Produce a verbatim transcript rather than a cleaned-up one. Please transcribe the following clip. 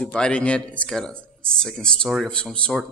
Dividing it, it's got a second story of some sort.